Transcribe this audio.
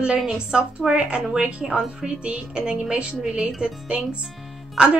Learning software and working on 3D and animation related things under